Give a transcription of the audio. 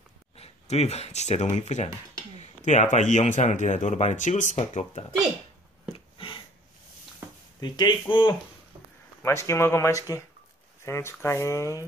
뚜이 진짜 너무 이쁘지 않아? 뚜이 아빠 이 영상을 내가 너를 많이 찍을 수밖에 없다. 뚜이! 뚜이 깨있고 맛있게 먹어, 맛있게. 생일 축하해.